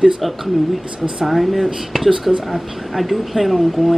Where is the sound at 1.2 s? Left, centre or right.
Centre.